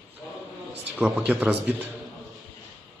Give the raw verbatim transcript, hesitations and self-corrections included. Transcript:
Стеклопакет разбит.